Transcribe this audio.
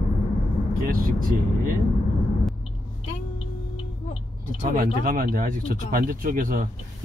가스 직진. 땡. 저 차 왜 가? 가면 안 돼, 가면 안 돼. 아직 저쪽 그러니까. 반대쪽에서.